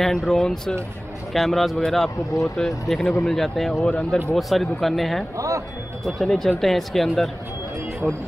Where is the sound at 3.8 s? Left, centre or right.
Centre.